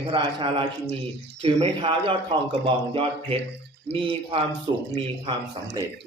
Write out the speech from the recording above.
พระราชาราชินี ถือไม้เท้ายอดทองกระบองยอดเพชร มีความสุขมีความสำเร็จ